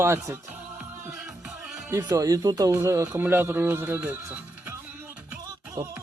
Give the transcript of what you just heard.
20. І все, і тут вже акумулятор розрядиться. От.